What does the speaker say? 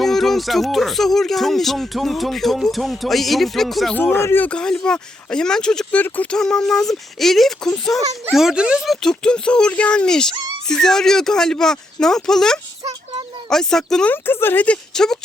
Tung Tung Sahur. Tung Sahur gelmiş. Tung tung tung Ne yapıyor bu? tung tung tung tung Ay Elif'le tung sahur. Kumsal'ı arıyor galiba. Ay hemen çocukları kurtarmam lazım. Elif, Kumsal, gördünüz mü? Tung Tung Sahur gelmiş. Sizi arıyor galiba. Ne yapalım? Ay saklanalım kızlar, hadi çabuk.